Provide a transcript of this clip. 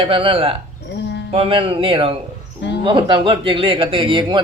ปานนั้นล่ะ บ่แม่นนี่หรอก เว้าตามความจริงเลขก็ถืกอีกงวด